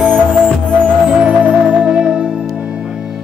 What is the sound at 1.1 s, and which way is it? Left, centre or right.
Music, right.